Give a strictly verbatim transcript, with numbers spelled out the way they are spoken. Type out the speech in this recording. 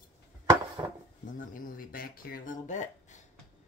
Then let me move you back here a little bit.